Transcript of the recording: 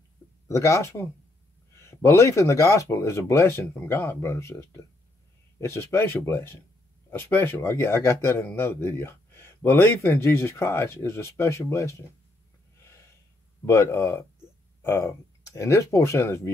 The gospel? Belief in the gospel is a blessing from God, brother and sister. It's a special blessing. A special. I got that in another video. Belief in Jesus Christ is a special blessing. But in this poor sinner's view,